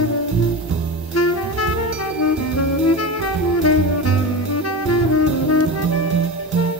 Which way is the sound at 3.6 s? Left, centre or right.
Left.